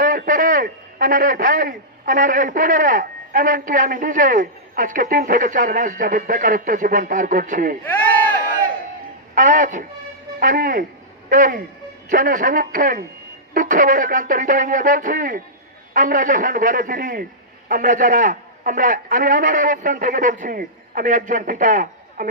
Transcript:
এরপরে আমার এই ভাই, আমার এই বোনেরা, এমনকি আমি নিজে আজকে 3 থেকে 4 মাস যাবৎ বেকারত্ব জীবন পার করছি। আজ আমি এই জনসমক্ষে দুঃখ ভরাক্রান্ত হৃদয় নিয়ে বলছি, আমরা যখন ঘরে ফিরি, আমি আমার অবস্থান থেকে বলছি, আমি একজন পিতা, আমি।